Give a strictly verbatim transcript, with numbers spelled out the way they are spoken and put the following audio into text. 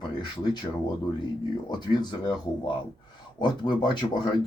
Перейшли червону лінію. От він зреагував. От ми бачимо.